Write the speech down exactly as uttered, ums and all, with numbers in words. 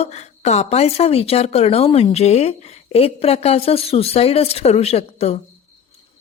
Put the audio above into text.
कापायचा विचार करणं म्हणजे एक प्रकारचं सुसाईडच ठरू शकतं.